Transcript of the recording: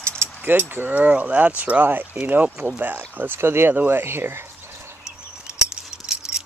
Good girl, that's right. You don't pull back. Let's go the other way here.